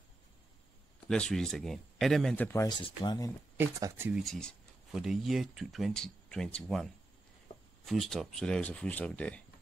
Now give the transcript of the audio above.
Let's read it again. Edem Enterprise is planning its activities for the year to 2021. Full stop. So there is a full stop there.